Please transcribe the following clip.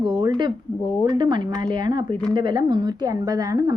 Gold മണിമാലയാണ്. അപ്പോൾ ഇതിന്റെ വില 350 ആണ്.